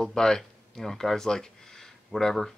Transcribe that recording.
By, you know, guys like whatever.